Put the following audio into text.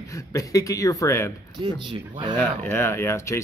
Make it your friend. Did you? Wow. Yeah.